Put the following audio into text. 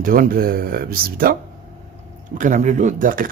مدهون بالزبده وكنعملوا له الدقيق.